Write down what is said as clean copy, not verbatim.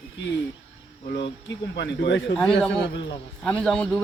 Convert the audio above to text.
কি হলো, কি কোম্পানি? আমি যাবো।